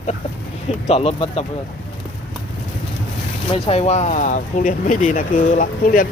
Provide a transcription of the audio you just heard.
จอดรถมัดจำไว้ก่อน ไม่ใช่ว่าทุเรียนไม่ดีนะคือทุเรียน